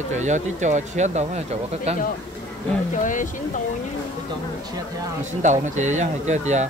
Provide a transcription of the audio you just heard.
Chủ yếu tí cho chiến đấu hay cho các tăng. Xin đầu nó chỉ yang hay kia thì.